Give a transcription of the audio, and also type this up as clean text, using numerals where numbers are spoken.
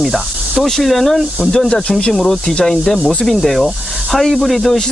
또 실내는 운전자 중심으로 디자인된 모습인데요. 하이브리드.